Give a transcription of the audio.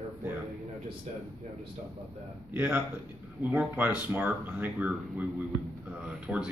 For you, just talk about that. Yeah, we weren't quite as smart. I think we towards the